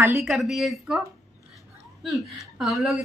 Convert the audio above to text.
खाली कर दिए इसको। हम लोग।